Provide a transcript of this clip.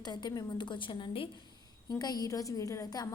అయితే మేము ముందుకు వచ్చానండి. ఇంకా ఈరోజు వీడియోలో అయితే అమ్మ.